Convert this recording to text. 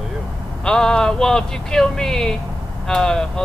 You. Well, if you kill me, hold